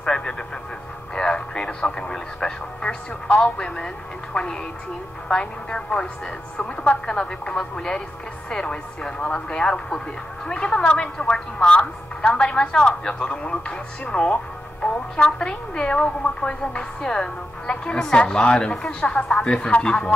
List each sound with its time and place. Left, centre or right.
0.0 s a woman's voice: centre
7.1 s speech: centre